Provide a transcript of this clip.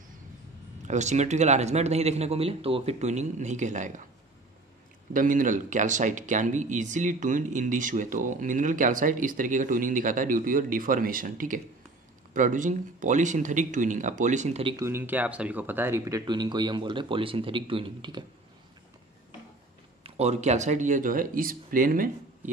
अगर symmetrical arrangement नहीं देखने को मिले तो वो फिर ट्विनिंग नहीं कहलाएगा। The mineral calcite can be easily twinned in this way. तो मिनरल कैल्साइट इस तरीके का ट्विनिंग दिखाता है due to your deformation, ठीक है, producing polysynthetic twinning. अब पॉलीसिंथेटिक ट्विनिंग क्या आप सभी को पता है, रिपीटेड ट्विनिंग को ही हम बोल रहे हैं पॉलीसिंथेटिक ट्विनिंग, ठीक है। और कैल्साइट ये जो है इस प्लेन में।